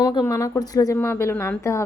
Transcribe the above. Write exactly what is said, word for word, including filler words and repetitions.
আমাকে মানা করছিল যে মা বেলুন আনতে হবে।